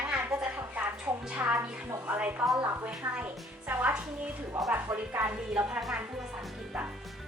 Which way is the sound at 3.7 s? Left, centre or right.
Right.